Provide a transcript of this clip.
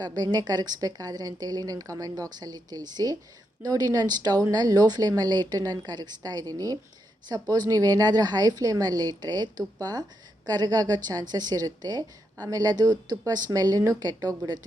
ಬೆಣ್ಣೆ ಕರಗಿಸ್ಬೇಕಾದ್ರೆ ಅಂತೇಳಿ ನನ್ನ ಕಮೆಂಟ್ ಬಾಕ್ಸಲ್ಲಿ ತಿಳಿಸಿ. ನೋಡಿ, ನಾನು ಸ್ಟೌವ್ನ ಲೋ ಫ್ಲೇಮಲ್ಲೇ ಇಟ್ಟು ನಾನು ಕರಗಿಸ್ತಾ ಇದ್ದೀನಿ. ಸಪೋಸ್ ನೀವೇನಾದರೂ ಹೈ ಫ್ಲೇಮಲ್ಲಿ ಇಟ್ಟರೆ ತುಪ್ಪ ಕರಗಾಗೋ ಚಾನ್ಸಸ್ ಇರುತ್ತೆ. ಆಮೇಲೆ ಅದು ತುಪ್ಪ ಸ್ಮೆಲ್ಲನ್ನು ಕೆಟ್ಟೋಗ್ಬಿಡುತ್ತೆ.